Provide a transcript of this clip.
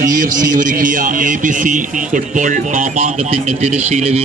UFC ഒരുക്കിയ ABC football മാമാങ്കത്തിന് തിരശ്ശീല.